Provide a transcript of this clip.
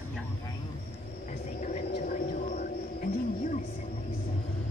Young gang, as they crept to my door, and in unison they said.